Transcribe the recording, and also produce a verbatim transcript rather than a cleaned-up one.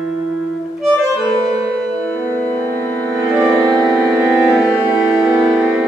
(no speech)